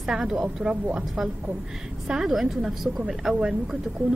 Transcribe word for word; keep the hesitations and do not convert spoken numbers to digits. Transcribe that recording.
تساعدوا أو تربوا أطفالكم، ساعدوا انتوا نفسكم الأول. ممكن تكونوا.